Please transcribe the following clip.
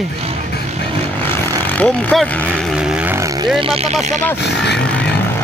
Home court. Di matabas-tabas.